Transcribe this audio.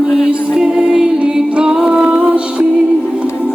Niskiej litości.